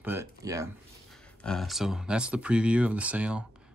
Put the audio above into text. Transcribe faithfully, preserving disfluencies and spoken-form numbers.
But yeah, uh, so that's the preview of the sale.